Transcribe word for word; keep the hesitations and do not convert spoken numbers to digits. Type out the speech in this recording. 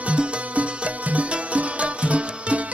(no speech)